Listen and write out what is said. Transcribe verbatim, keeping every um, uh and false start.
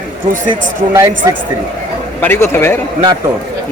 Two six two nine six three. বাড়ি কোথায় ভাইয়ের? নাটোর।